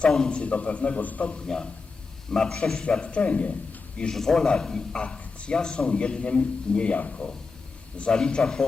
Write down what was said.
Chcący do pewnego stopnia ma przeświadczenie, iż wola i akcja są jednym niejako. Zalicza.